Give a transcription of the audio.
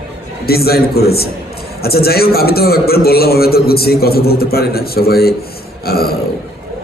Design করেছে। আচ্ছা যাই হোক, আমি তো একবার বললাম আমি তো গুছিয়ে কথা বলতে পারি না, সবাই।